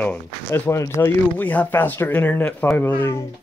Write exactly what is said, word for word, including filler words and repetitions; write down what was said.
I just wanted to tell you we have faster internet finally.